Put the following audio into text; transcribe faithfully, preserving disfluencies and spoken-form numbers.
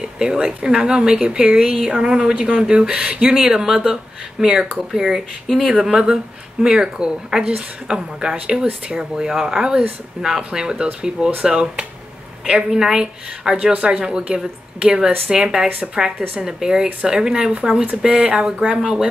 They were like, you're not gonna make it, Perry. I don't know what you're gonna do. You need a mother miracle, Perry. You need a mother miracle. I just, oh my gosh, it was terrible, y'all. I was not playing with those people. So every night our drill sergeant would give, give us sandbags to practice in the barracks. So every night before I went to bed, I would grab my weapon.